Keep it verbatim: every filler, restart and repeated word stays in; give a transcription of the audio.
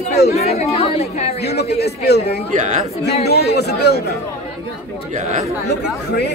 Building. You look at this building. Yeah. You know there was a building. Yeah. Look at Craig.